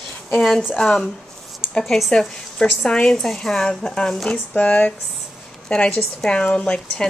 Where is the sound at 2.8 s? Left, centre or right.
Centre.